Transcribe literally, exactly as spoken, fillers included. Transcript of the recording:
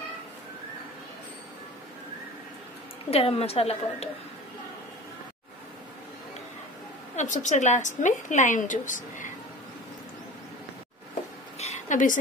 गरम मसाला पाउडर। अब सबसे लास्ट में लाइम जूस। अब इसे।